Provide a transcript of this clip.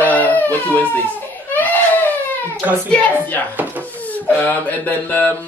Wacky Wednesdays. Yes. Yeah. And then.